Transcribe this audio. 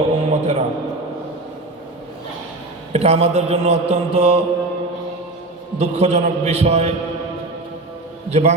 উম্মতেরা, এটা আমাদের জন্য অত্যন্ত দুঃখজনক বিষয় যে।